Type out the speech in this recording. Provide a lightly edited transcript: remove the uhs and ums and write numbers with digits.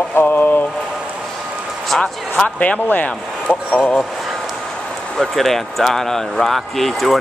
Uh-oh. Hot, hot Bama Lamb. Uh-oh. Look at Aunt Donna and Rocky doing